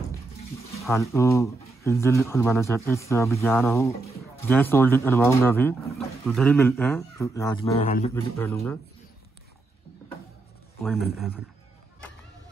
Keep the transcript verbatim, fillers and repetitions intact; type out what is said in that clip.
फालतू इंजन नहीं खुलवाना चाहते, इससे अभी जा रहा हूँ गैस होल्डिंग करवाऊँगा अभी, तो उधर ही मिलते हैं। तो आज मैं हेलमेट भी नहीं पहनूंगा, वही मिलते हैं फिर।